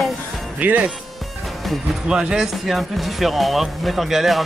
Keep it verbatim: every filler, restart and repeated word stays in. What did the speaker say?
Rilès, faut que vous trouviez un geste qui est un peu différent. On va vous mettre en galère un